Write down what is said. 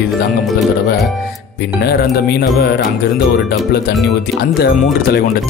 இதுதாங்க முதல் தடவை. பின்னர் அந்த மீனவர் அங்கிருந்த ஒரு டப்பில் தண்ணி ஊற்றி அந்த 3 தலை கொண்ட